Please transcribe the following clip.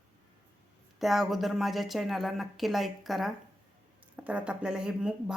त्या अगोदर माझ्या चॅनलला नक्की लाईक करा. तर आता आपल्याला हे मूग.